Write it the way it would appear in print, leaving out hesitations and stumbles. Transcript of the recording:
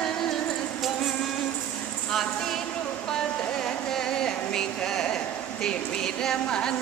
அதிருபத மிக திமிரம.